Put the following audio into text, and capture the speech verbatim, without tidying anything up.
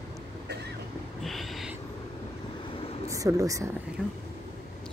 Solo Sara.